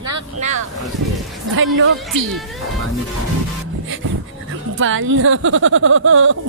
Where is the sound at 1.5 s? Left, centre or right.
Right.